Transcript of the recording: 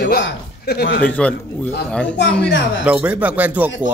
Đình Xuân. Ui, đấy. Đầu bếp và quen thuộc của.